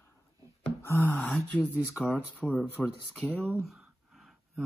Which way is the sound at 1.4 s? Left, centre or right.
Centre.